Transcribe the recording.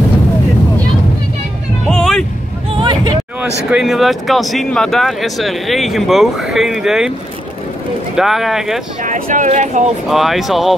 Mooi! Mooi! Jongens, ik weet niet of je het kan zien, maar daar is een regenboog. Geen idee. Daar ergens. Ja, hij is nou weg half. Oh, hij is al half.